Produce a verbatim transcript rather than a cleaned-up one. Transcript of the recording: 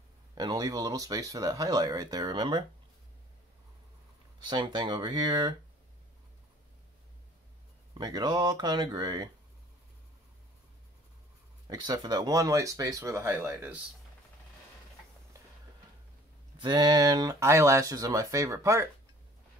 And leave a little space for that highlight right there, remember? Same thing over here. Make it all kind of gray. Except for that one white space where the highlight is. Then eyelashes are my favorite part.